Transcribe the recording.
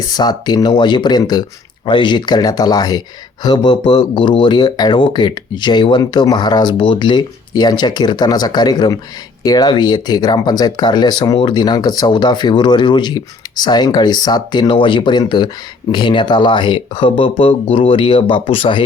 7 ते 9 वाजेपर्यंत आयोजित करण्यात आला आहे. हबप गुरुवर्य ॲडव्होकेट जयवंत महाराज बोधले यांच्या कीर्तनाचा कार्यक्रम येळावी येथे ग्रामपंचायत कार्यालयासमोर दिनांक 14 फेब्रुवारी रोजी सायंकाळी 7 ते 9 वाजेपर्यंत घेण्यात आला आहे. हबप गुरुवर्य बापूसाहेब.